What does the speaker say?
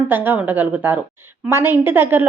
ఉండగలుగుతారు. మన ఇంటి దగ్గరలో.